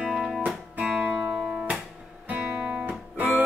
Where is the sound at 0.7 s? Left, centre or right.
Centre.